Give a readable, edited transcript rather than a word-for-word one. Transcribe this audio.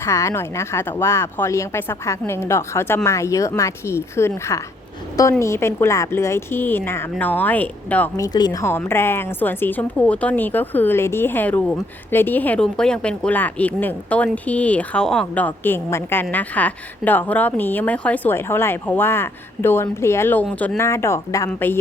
ช้าหน่อยนะคะ แต่ว่าพอเลี้ยงไปสักพักหนึ่งดอกเขาจะมาเยอะมาถี่ขึ้นค่ะ ต้นนี้เป็นกุหลาบเลื้อยที่หนามน้อย ดอกมีกลิ่นหอมแรง ส่วนสีชมพูต้นนี้ก็คือ Lady Harum Lady Harum ก็ยังเป็นกุหลาบอีกหนึ่งต้นที่เขาออกดอกเก่งเหมือนกันนะคะ ดอกรอบนี้ไม่ค่อยสวยเท่าไหร่เพราะว่าโดนเพลี้ยลงจนหน้าดอกดำไปเยอะ